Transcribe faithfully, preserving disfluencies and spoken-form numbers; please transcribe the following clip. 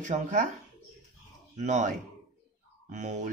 সংখ্যা নয়। মৌলিক।